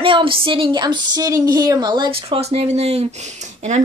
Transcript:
Now I'm sitting here, my legs crossed and everything, and I'm